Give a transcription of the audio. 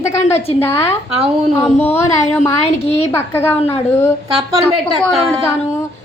చింతకండ వచ్చిందా? అవును. అమ్మో నాయన, మా ఆయనకి బక్కగా ఉన్నాడు. కప్పను పెట్టక్క. కూర వండుతాను.